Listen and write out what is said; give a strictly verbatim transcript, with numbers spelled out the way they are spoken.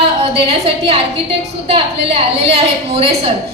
देण्यासाठी आर्किटेक्ट सुद्धा आपल्याला आलेले आहेत, मोरे सर.